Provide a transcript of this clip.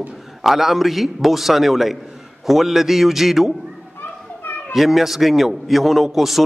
على أمره በውሳኔው ላይ። هو الذي يجيد የሚያስገኘው የሆነው እኮ እሱ።